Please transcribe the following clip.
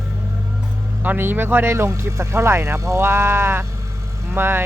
ตอนนี้ไม่ค่อยได้ลงคลิปสักเท่าไหร่นะ เพราะว่า ไม่